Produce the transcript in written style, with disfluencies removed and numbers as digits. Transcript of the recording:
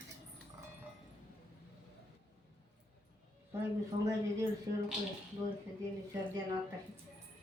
Soybean सोंगायचे 150 रुपये, 200 दिले सर्द्यानं आता.